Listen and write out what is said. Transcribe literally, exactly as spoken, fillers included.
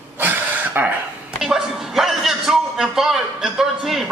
All right. Questions. How you get two and five and thirteen?